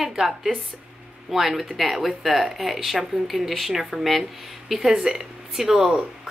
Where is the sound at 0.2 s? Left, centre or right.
Centre.